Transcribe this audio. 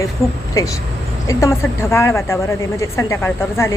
खूप फ्रेश, एकदम असं ढगाळ वातावरण आहे. म्हणजे संध्याकाळ तर झाले.